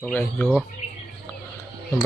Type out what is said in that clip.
તો ગાઈસ, જુઓ.